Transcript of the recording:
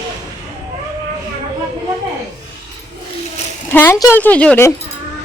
Fan চলছে জোরে।